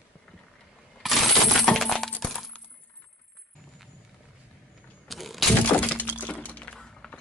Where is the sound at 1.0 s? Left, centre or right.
Centre.